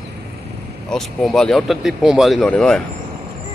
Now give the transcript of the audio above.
Olha os pombos ali, olha o tanto de pombo ali, Lorena, olha.